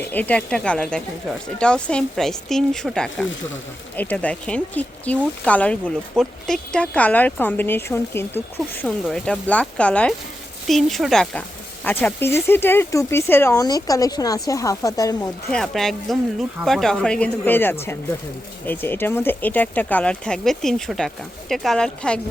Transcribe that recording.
এটা একটা কালার দেখেন ভিউয়ার্স, এটাও সেম প্রাইস 300 টাকা। 300 টাকা। এটা দেখেন কি কিউট কালারগুলো, প্রত্যেকটা কালার কম্বিনেশন কিন্তু খুব সুন্দর। এটা ব্ল্যাক কালার, 300 টাকা। আচ্ছা, পিজি সেটের টু পিসের অনেক কালেকশন আছে হাফ হাতার মধ্যে, আপনারা একদম লুটপাট অফারে কিন্তু পেয়ে যাচ্ছেন। দেখা দিচ্ছি। এই যে এটার মধ্যে এটা একটা কালার থাকবে, 300 টাকা। একটা কালার থাকবে।